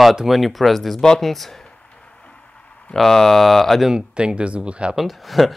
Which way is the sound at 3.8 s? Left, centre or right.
Centre.